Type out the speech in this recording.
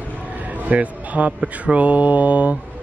There's Paw Patrol.